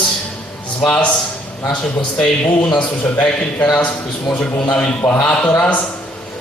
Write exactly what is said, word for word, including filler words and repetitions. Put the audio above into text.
З вас, наших гостей, був у нас уже декілька разів, хтось може був навіть багато раз.